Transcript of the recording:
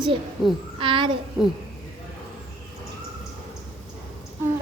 5, 6.